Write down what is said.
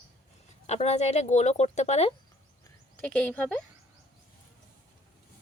আপনারা চাইলে গোলও করতে পারেন ঠিক এইভাবে।